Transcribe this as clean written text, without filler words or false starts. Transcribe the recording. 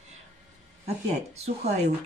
Опять сухая.